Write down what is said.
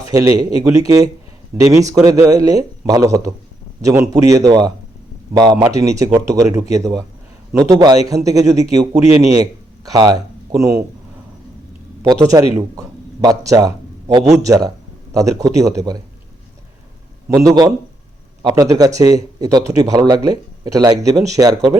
ফেলে এগুলিকে ড্যামেজ করে দিলে ভালো হতো, যেমন পুড়িয়ে দেওয়া বা মাটির নিচে গর্ত করে ঢুকিয়ে দেওয়া, নতুবা এখান থেকে যদি কেউ কুড়িয়ে নিয়ে খায়, কোনো পথচারী লোক, বাচ্চা, অবুঝ যারা, তাদের ক্ষতি হতে পারে। বন্ধুগণ, আপনাদের কাছে এই তথ্যটি ভালো লাগলে এটা লাইক দেবেন, শেয়ার করবেন।